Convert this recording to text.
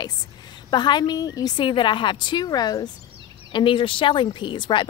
Behind me, you see that I have two rows, and these are shelling peas right